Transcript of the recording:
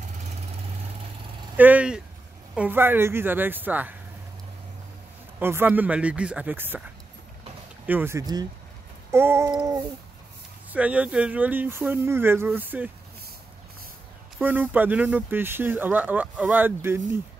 Et on va à l'église avec ça. On va même à l'église avec ça. Et on se dit, oh, Seigneur, tu es joli, il faut nous exaucer. Il faut nous pardonner nos péchés. On va être bénis.